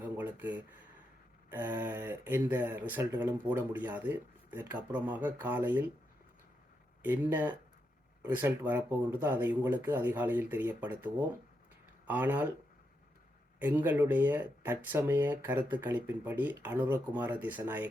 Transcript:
உங்களுக்கு எந்த ரிசல்ட்டுகளும் போட முடியாது. இதற்கு அப்புறமாக காலையில் என்ன ரிசல்ட் வரப்போகின்றதோ அதை உங்களுக்கு அதிகாலையில் தெரியப்படுத்துவோம். ஆனால் எங்களுடைய தற்சமய கருத்து கணிப்பின்படி அனுரகுமார திசநாயக்க.